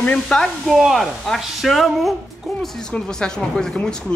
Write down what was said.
Comenta agora. Achamos. Como se diz quando você acha uma coisa que é muito